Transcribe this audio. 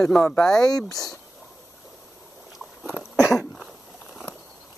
There's my babes.